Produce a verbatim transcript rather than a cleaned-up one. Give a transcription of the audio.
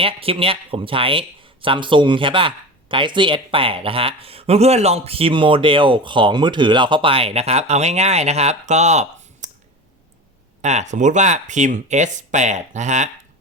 เนี้ยคลิปเนี้ยผมใช้ Samsung ใช่ป่ะ Galaxy เอส แปด นะฮะ เพื่อนๆลองพิมพ์โมเดลของมือถือเราเข้าไปนะครับ เอาง่ายๆนะครับ ก็ อ่ะสมมุติว่าพิมพ์ เอส แปด นะฮะ